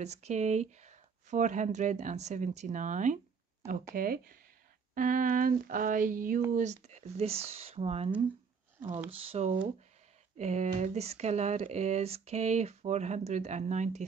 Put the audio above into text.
Is K479. Okay, and I used this one also. This color is K493.